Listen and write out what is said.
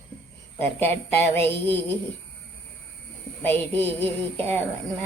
കെട്ട വൈദികവന്മാർ.